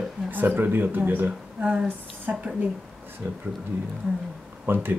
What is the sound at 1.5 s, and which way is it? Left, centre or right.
A woman's voice, right.